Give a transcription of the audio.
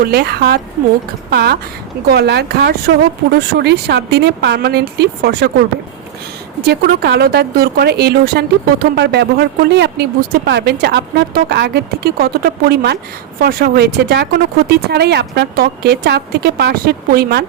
করলে হাত, মুখ, পা, গলা, ঘাড় সহ পুরো শরীর 7 দিনে পার্মানেন্টলি ফর্সা করবে। যে কোনো কালো দাগ দূর করে এই লোশনটি প্রথমবার ব্যবহার করলেই আপনি বুঝতে পারবেন যে আপনার ত্বক আগের থেকে কতটা পরিমাণ ফর্সা হয়েছে, যা কোনো ক্ষতি ছাড়াই আপনার ত্বককে 4 থেকে 5 শেড পরিমাণ।